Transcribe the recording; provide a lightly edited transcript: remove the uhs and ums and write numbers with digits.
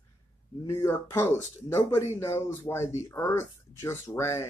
New York Post. Nobody knows why the earth just rang.